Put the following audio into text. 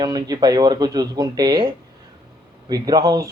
నుంచి పై వరకు చూసుకుంటే విగ్రహం.